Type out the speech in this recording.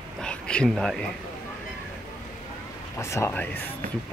Ach, Kinder, ey. Wassereis, super.